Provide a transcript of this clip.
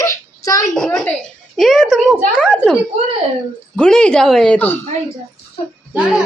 ये तो मु काल गुणे ही जावे ये तो।